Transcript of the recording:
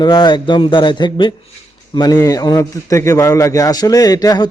ওনারা একদম দাঁড়ায় থাকবে, মানে ওনাদের থেকে ভালো লাগে। আসলে এটা।